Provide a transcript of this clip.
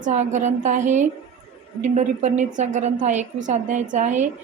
हा ग्रंथ आहे. दिंडोरी प्रणीतचा ग्रंथ हा 21 अध्यायाचा आहे.